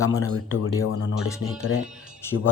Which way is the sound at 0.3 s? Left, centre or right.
Left.